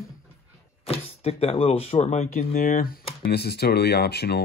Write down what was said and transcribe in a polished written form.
Stick that little short mic in there. And this is totally optional.